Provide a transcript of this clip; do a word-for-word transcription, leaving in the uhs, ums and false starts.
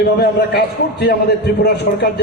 যেভাবে আমরা কাজ করছি, আমাদের ত্রিপুরা সরকার।